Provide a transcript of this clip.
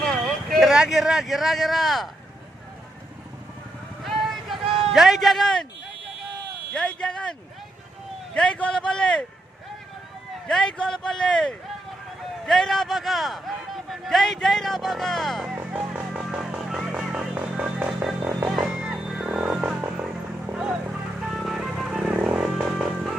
గిర్రా గిర్రా గిర్రా గిర్రా. జై జగన్, జై జగన్, జై గొల్లపల్లి, జై గొల్లపల్లి, జై రాపాక, జై జై రాపాక.